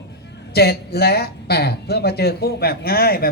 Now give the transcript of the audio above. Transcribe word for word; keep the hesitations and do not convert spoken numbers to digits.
เจ็ดและ แปด เพื่อมาเจอคู่แบบง่ายแบบ